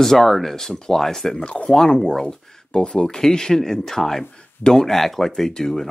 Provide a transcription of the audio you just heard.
Bizarreness implies that in the quantum world, both location and time don't act like they do in